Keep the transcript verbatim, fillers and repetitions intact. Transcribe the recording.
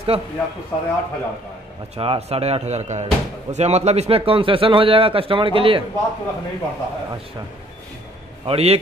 इसका? ये आपको साढ़े आठ हज़ार का आएगा। अच्छा, साढ़े आठ हज़ार का आएगा। उसे मतलब इसमें कंसेशन हो जाएगा कस्टमर के लिए? हाँ, कुछ बात तो रखना ही पड़ता है। अच्छा, और ये?